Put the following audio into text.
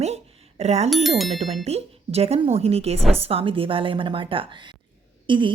ర్యాలీలో ఉన్నటువంటి జగన్మోహిని కేశవస్వామి దేవాలయం అన్నమాట. ఇది.